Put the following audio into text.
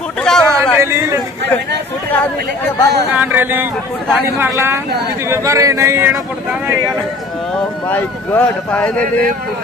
ପାନି ମାରଲା, କିଛି ବେପାର ନାଇଁ, ଏଟା ପଟେ ଦାଦା ହେଇଗଲା। Oh my God, finally.